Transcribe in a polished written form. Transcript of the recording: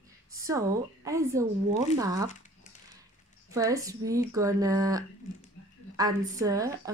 So, as a warm-up, first we gonna answer a